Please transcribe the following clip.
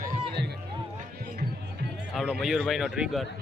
આપણો મયુરભાઈનો ટ્રિગર.